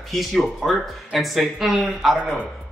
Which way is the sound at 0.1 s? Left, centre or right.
Centre.